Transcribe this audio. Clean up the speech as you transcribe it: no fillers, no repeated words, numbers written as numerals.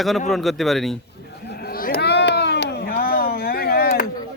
এখনো পূরণ করতে পারেনি।